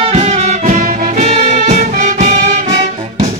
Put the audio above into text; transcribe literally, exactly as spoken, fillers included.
(no speech)